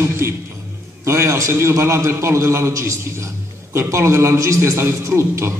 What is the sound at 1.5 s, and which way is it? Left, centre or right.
A man's voice, right.